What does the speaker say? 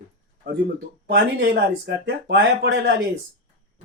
अर्जुन म्हणतो, पाणी न्यायला आलीस का त्या? पाया पडायला आलीस?